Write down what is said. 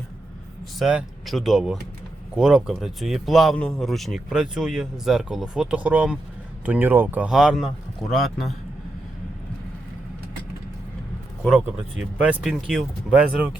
Все чудово. Коробка працює плавно, ручник працює, зеркало фотохром, тоніровка гарна, акуратна. Коробка працює без пінків, без ривків.